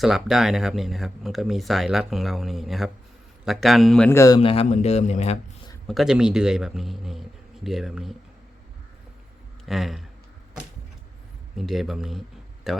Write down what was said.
สลับได้นะครับนี่นะครับ มันก็มีสายรัดของเรานี่นะครับ หลักการเหมือนเดิมนะครับ เหมือนเดิมเนี่ยไหมครับ มันก็จะมีเดือยแบบนี้นี่มีเดือยแบบนี้ มีเดือยแบบนี้ แต่